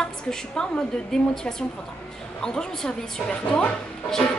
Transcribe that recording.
Parce que je suis pas en mode de démotivation pourtant. En gros, je me suis réveillée super tôt. J'ai